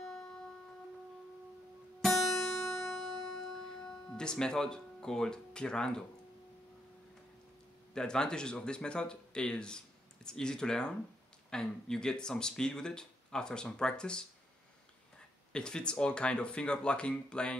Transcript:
This method called tirando. The advantages of this method is it's easy to learn and you get some speed with it after some practice. It fits all kind of finger plucking, playing.